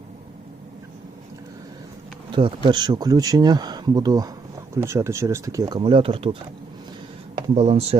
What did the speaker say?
Так, перше включення. Буду включати через такий акумулятор. Тут балансир.